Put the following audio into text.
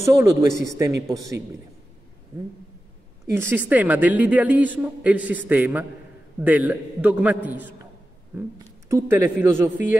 Solo due sistemi possibili. Il sistema dell'idealismo e il sistema del dogmatismo. Tutte le filosofie